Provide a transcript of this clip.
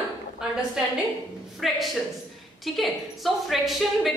Understanding fractions. ठीक है, सो fraction.